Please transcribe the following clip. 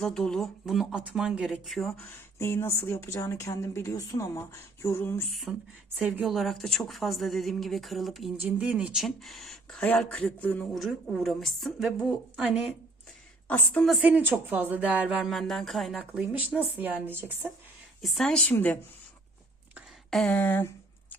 Dolu. Bunu atman gerekiyor. Neyi nasıl yapacağını kendin biliyorsun ama yorulmuşsun. Sevgi olarak da çok fazla dediğim gibi kırılıp incindiğin için hayal kırıklığına uğramışsın ve bu hani aslında senin çok fazla değer vermenden kaynaklıymış. Nasıl yani diyeceksin. Sen şimdi